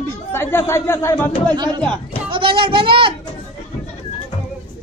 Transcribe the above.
সাইজা সাইজা সাই বাবু ভাই সাইজা। ও banner banner.